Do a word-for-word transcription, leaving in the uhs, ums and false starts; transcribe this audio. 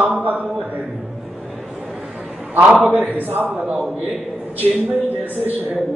काम का तो वो है नहीं। आप अगर हिसाब लगाओगे, चेन्नई जैसे शहर।